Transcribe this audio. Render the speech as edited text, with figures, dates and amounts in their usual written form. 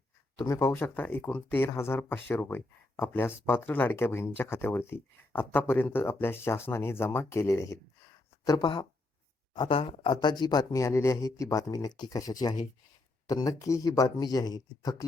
तुम्ही पाहू शकता, एकूण 13,500 रुपये आपल्या पात्र लाडक्या बहिणींच्या खात्यावरती आत्तापर्यंत आपल्या शासनाने जमा केलेले आहेत. तर पहा, आता आता जी बातमी आलेली आहे ती बातमी नक्की कशाची आहे? तर नक्की ही बातमी जी आहे ती थकली.